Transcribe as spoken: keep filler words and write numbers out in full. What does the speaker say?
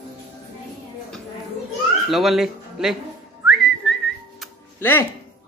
लोगन ले ले ले।